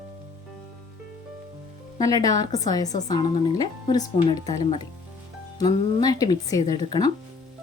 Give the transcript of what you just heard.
നല്ല dark soya sauce ആണെന്നുണ്ടെങ്കിൽ ഒരു സ്പൂൺ എടുത്താലും മതി. നന്നായിട്ട് മിക്സ് ചെയ്തെടുക്കണം.